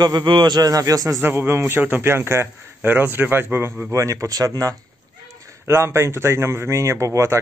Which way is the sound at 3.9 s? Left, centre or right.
Right.